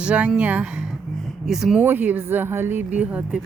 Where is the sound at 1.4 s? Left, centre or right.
Centre.